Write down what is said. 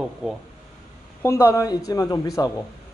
없고, 혼다는 있지만 좀 비싸고.